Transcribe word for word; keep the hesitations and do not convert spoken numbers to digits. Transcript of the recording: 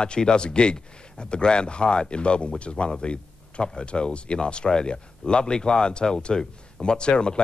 She does a gig at the Grand Hyatt in Melbourne, which is one of the top hotels in Australia. Lovely clientele too. And what Sarah McLeod